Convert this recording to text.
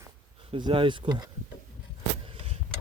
Хазяйсько.